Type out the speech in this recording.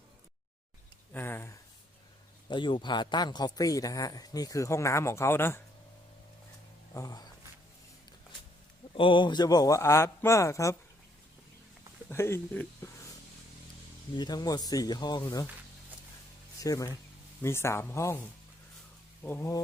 เราอยู่ผาตั้งคอฟฟี่นะฮะ นี่คือห้องน้ำของเขาเนอะ อ๋อ โอ้ จะบอกว่า art มากครับ เฮ้ย มีทั้งหมด4ห้องเนอะ ใช่ไหม มี3ห้อง โอ้โห